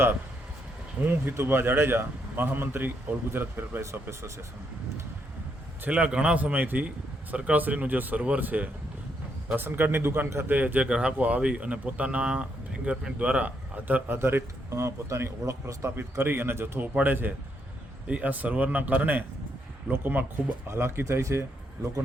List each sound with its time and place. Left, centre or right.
1.0 s speech: right
1.3 s speech: right
5.9 s a man's voice: centre
6.4 s speech: right
10.5 s speech: right
10.8 s a man's voice: centre
14.2 s a man's voice: right
16.8 s speech: right
20.7 s a man's voice: right